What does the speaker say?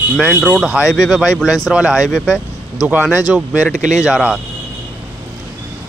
Main road highway पे भाई, बुलंदशहर वाले हाईवे पे दुकान है जो मेरठ के लिए जा रहा है।